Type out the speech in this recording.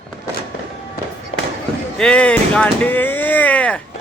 એ ગાંડી.